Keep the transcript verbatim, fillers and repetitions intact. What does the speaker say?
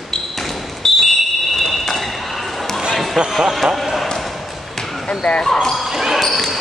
Embarrassing.